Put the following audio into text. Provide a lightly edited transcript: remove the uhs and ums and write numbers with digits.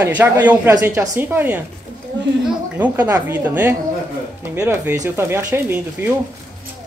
Já ganhou um presente assim, Clarinha? Nunca na vida, né? Primeira vez. Eu também achei lindo, viu?